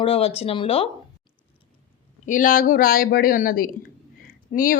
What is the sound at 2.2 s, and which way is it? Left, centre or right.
Speech, left.